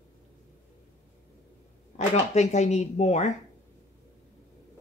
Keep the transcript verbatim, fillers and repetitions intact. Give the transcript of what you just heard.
I don't think I need more.